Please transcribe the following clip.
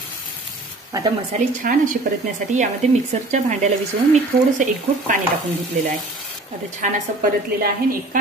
आता मसाले छान असे परतण्यासाठी यामध्ये मिक्सरच्या भांड्याला विसळून मी थोडंसं एक घोट पाणी टाकून घेतलेलं आहे. आता छान असं परतलेलं आहे आणि एका